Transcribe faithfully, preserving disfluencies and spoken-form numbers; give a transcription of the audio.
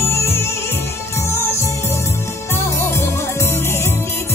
可是到我年的。